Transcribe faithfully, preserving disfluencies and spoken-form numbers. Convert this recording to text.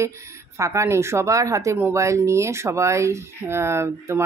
ফাঁকা নেই, সবার হাতে মোবাইল নিয়ে সবাই তোমার।